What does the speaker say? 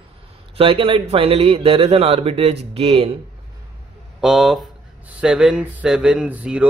So I can write finally there is an arbitrage gain of 770.